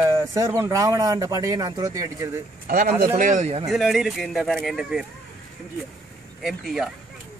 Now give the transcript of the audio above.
சேர்வன் ராவணா அந்த படையை நான் துரத்தி அடிச்சது. அதான் அந்த துளையோதவி. இதுல எழுதி இருக்கு இந்த பாருங்க, என் பேர் MTR.